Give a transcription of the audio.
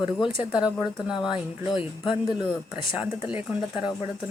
పొరుగుల చేత తరవబడుతున్నావా? ఇంట్లో ఇబ్బందులు, ప్రశాంతత లేకుండా తరవబడుతున్నావా?